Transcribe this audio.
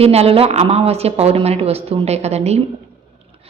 ఈ నెలలో అమావాస్య పౌర్ణమి అనేవి వస్తూ ఉంటాయి కదండి.